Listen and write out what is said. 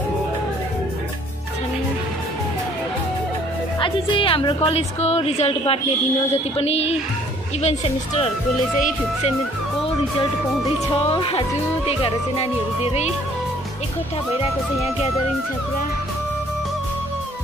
छन्। आज चाहिँ हाम्रो कलेजको रिजल्ट बाँड्ने दिन हो। जति पनि इभेन सेमेस्टरहरूकोले चाहिँ फिफ्थ सेमेस्टरको रिजल्ट पाउँदैछ आज। त्यही भएर चाहिँ नानीहरू धेरै एकट्ठा भइरहेको छ। यहाँ ग्यादरिङ छ पुरा।